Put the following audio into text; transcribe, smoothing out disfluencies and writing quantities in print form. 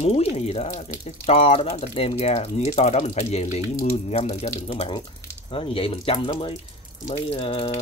Muối hay gì đó, cái to đó đó người ta đem ra, như cái to đó mình phải về liền với mưa mình ngâm đặng cho đừng có mặn đó, như vậy mình chăm nó mới.